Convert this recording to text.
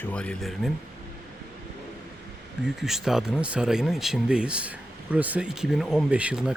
Şövalyelerinin Büyük Üstadının sarayının içindeyiz. Burası 2015 yılına